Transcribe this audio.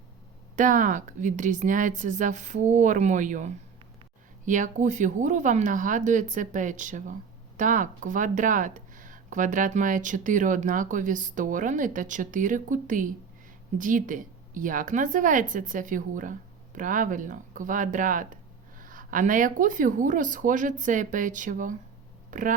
Так, відрізняється за формою. Яку фігуру вам нагадує це печиво? Так, квадрат. Квадрат має чотири однакові сторони та чотири кути. Діти, як називається ця фігура? Правильно, квадрат. А на яку фігуру схоже це печиво?